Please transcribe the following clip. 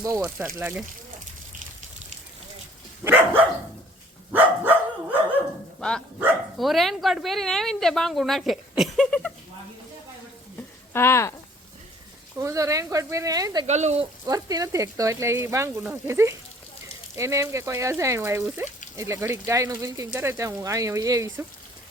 બહુ વરસાદ લાગે. હું રેનકોટ પહેરીને આવીને તે બાંગુ નાખે. હા, હું તો રેનકોટ પહેરીને આવી ને તે ગલું વર્તી નથી એકતો, એટલે એ બાંગુ નાખે છે. એને એમ કે કોઈ અજાણ્યું આવ્યું છે, એટલે ઘડીક ગાયનું મિલ્કિંગ કરે ત્યાં હું અહીં એવી છું.